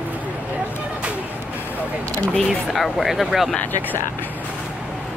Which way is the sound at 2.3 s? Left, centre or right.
Centre.